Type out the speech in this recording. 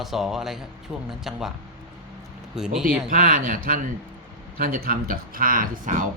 ศอะไรครับช่วงนั้นจังหวะ ผืน ปกติ นี้ ผ้าเนี่ยท่านจะทำจากผ้าที่สาว